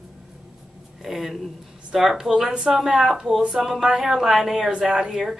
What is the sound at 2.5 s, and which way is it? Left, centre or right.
A woman's voice, right.